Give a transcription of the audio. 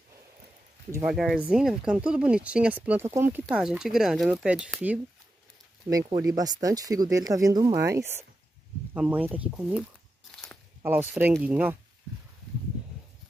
Devagarzinho, vai ficando tudo bonitinho. As plantas como que tá, gente? Grande. É meu pé de figo. Também colhi bastante figo dele, tá vindo mais. A mãe tá aqui comigo. Olha lá os franguinhos, ó.